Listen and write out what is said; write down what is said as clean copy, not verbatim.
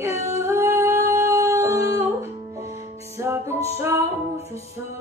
You, 'cause I've been strong for so